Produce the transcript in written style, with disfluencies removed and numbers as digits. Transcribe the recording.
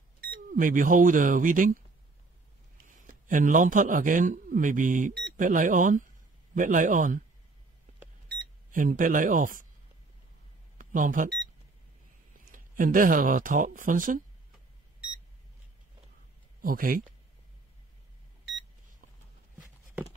Maybe hold the reading. And long putt again, maybe backlight on, backlight on, and backlight off. Long putt. And that has a torch function. Okay.